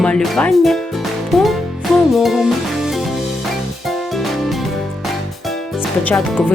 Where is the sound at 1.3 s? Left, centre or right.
Centre.